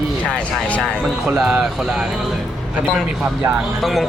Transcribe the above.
ใช่ใช่ใช่ มันคนละคนละอะไรกันเลยอันนี้มันมีความยาง ต้องมง